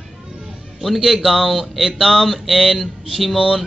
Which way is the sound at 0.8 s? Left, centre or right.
Centre.